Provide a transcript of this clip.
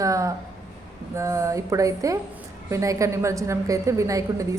ఇప్పుడైతే వినాయక నిమజ్జనంకి అయితే వినాయకుడిని.